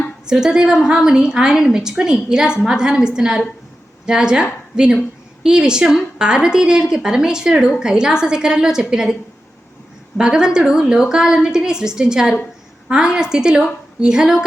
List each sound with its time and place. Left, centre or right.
0.3 s a woman's voice: centre
10.2 s a woman's voice: centre